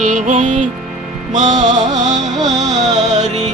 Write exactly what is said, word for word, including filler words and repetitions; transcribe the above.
செல்வம் மாறி.